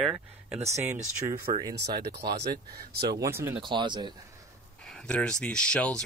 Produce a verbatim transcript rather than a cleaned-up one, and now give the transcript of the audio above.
And the same is true for inside the closet. So once I'm in the closet, there's these shelves.